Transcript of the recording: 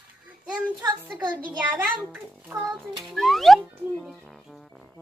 Canım çok sıkıldı ya. Ben koltuğu şuraya bırakayım.